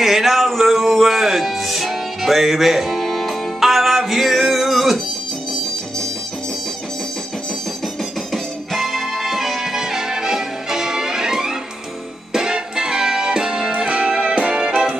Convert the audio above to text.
In other words, baby, I love you.